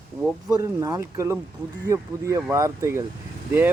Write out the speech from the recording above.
ஒவ்வொரு நாட்களும் புதிய புதிய வார்த்தைகள்.